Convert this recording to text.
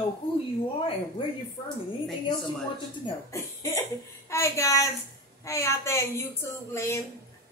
Who you are and where you're from and anything else you want them to know. Hey guys, hey out there in YouTube land.